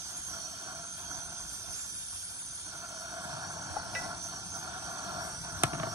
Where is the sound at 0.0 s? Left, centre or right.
Centre.